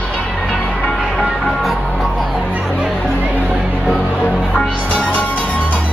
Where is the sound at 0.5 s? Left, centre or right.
Centre.